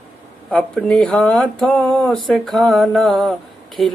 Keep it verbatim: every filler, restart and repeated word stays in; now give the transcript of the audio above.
अपनी हाथों से खाना।